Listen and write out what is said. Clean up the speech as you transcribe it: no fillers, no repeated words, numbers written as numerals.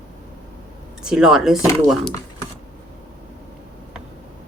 สิรอดหรือสิร่วง